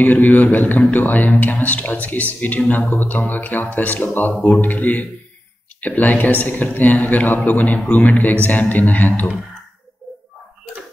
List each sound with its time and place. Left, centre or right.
0.0 s speech: left